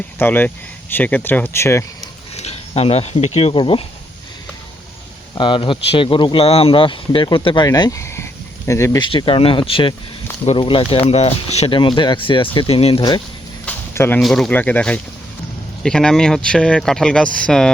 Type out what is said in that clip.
তাহলে সেক্ষেত্রে হচ্ছে আমরা বিক্রিও করব। আর হচ্ছে গরুগুলা আমরা বের করতে পারি নাই, এই যে বৃষ্টির কারণে হচ্ছে গরুগুলাকে আমরা শেডের মধ্যে রাখছি আজকে 3 দিন ধরে। চলেন গরুগুলাকে দেখাই। এখানে আমি হচ্ছে কাঁঠাল গাছ।